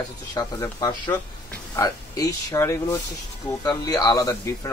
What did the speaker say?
হচ্ছে 7500। আর এই শাড়িগুলো হচ্ছে টোটালি আলাদা, ডিফারেন্ট।